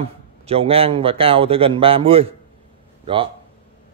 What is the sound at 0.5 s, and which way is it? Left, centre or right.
A man's voice, right.